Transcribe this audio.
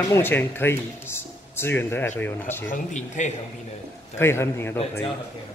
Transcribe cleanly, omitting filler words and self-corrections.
目前可以支援的 App 有哪些？横屏可以横屏的，可以横屏的都可以。